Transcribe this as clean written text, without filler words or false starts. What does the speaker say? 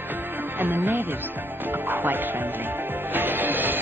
And the natives are quite friendly.